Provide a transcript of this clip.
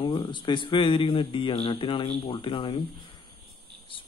Specify ചെയ്തിരിക്കുന്നത് D ആണ്. നട്ടിനാണെങ്കിലും ബോൾട്ടിനാണെങ്കിലും.